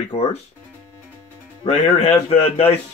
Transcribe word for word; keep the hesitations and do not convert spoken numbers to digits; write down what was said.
Course. Right here it has the nice